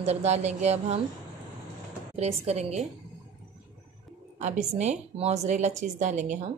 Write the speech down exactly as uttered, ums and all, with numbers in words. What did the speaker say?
अंदर डालेंगे। अब हम प्रेस करेंगे। अब इसमें मोज़रेला चीज़ डालेंगे हम।